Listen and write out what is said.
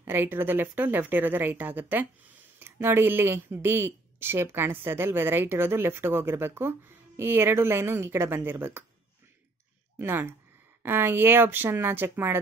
Right ಇರೋದು left, left ಇರೋದು right ಆಗುತ್ತೆ. ನೋಡಿ, ಇಲ್ಲಿ ಡಿ ಶೇಪ್ ಕಾಣಿಸ್ತಾ ಇದೆ ಅಲ್ವೇ? ರೈಟ್ ಇರೋದು ಲೆಫ್ಟ್ಗೆ ಹೋಗಿರಬೇಕು. ಈ ಎರಡು ಲೈನು ಈ ಕಡೆ ಬಂದಿರಬೇಕು. ನೋಡಿ, ಎ ಆಪ್ಷನ್ನ ಚೆಕ್.